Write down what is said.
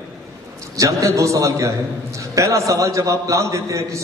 जानते हैं दो सवाल क्या है? पहला सवाल, जब आप प्लान देते हैं किसी